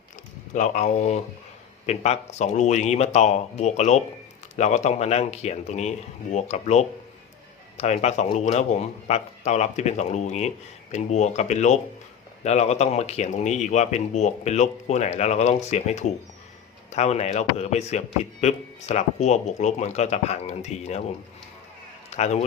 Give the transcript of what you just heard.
เราเอา เป็นปลั๊ก2รูอย่างนี้มาต่อบวกกับลบ เราก็ต้องมานั่งเขียนตรงนี้บวกกับลบ ถ้าเป็นปลั๊ก2รูนะผมปลั๊กเต้ารับที่เป็น2รูอย่างนี้ เป็นบวกกับเป็นลบ แล้วเราก็ต้องมาเขียนตรงนี้อีกว่าเป็นบวกเป็นลบขั้วไหนแล้วเราก็ต้องเสียบให้ถูก ถ้าวันไหนเราเผลอไปเสียบผิดปุ๊บสลับขั้วบวกลบมันก็จะพังทันทีนะครับผม ถ้าสมมติ